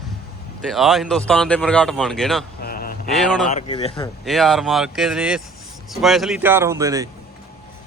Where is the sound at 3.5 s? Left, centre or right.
Centre.